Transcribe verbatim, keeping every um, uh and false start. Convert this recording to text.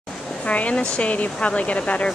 All right, in the shade you probably get a better